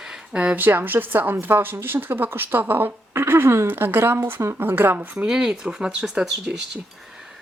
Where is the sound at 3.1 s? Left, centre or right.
Right.